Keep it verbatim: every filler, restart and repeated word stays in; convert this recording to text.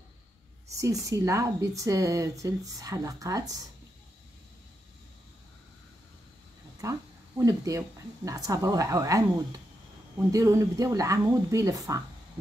سلسلة بثلاث حلقات هكا، ونبداو نعتبروه عمود، ونديرو نبداو العمود بلفه.